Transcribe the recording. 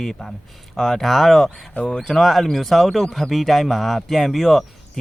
ပါမယ်။အာဒါကတော့ဟိုကျွန်တော်ကအဲ့လိုမျိုးစာအုပ်တုပ်ဖတ်ပြီးတိုင်းမှာပြန်ပြီးတော့